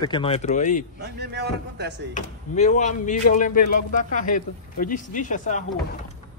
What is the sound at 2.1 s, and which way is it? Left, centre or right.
Speech, centre.